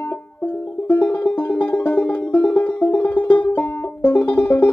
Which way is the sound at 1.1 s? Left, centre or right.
Centre.